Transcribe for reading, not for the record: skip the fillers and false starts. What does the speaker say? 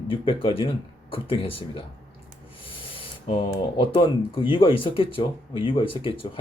600까지는 급등했습니다. 어떤 그 이유가 있었겠죠. 이유가 있었겠죠.